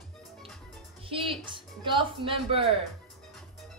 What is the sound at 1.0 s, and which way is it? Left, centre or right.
Speech, centre.